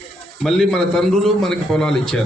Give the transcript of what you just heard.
మళ్ళీ మన తండ్రులు మనకి పొలాలు ఇచ్చారు.